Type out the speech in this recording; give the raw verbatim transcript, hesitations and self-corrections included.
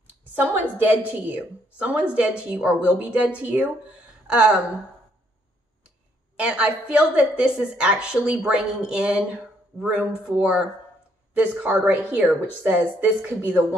Someone's dead to you. Someone's dead to you or will be dead to you. Um, and I feel that this is actually bringing in room for this card right here, which says this could be the one.